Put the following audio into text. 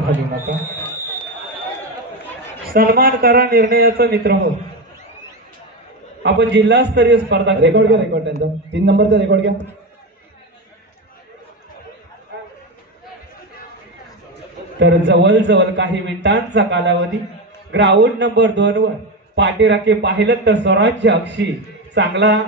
घालू नका. सन्मान करा निर्णयाचा मित्र हो. आपण जिल्हास्तरीय स्पर्धा रेकॉर्ड घ्या, रेकॉर्ड त्यांचा 3 नंबरचा रेकॉर्ड घ्या. तर जवळजवळ काही मिनिटांचा कालावधी ग्राउंड नंबर 2 वर पाठीराखे पाहिलं तर स्वराज्य अक्षी चांगला.